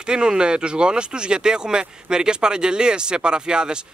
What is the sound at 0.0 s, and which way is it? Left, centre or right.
Speech, right.